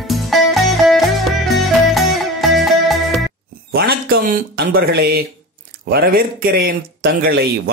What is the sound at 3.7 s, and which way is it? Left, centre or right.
Speech, right.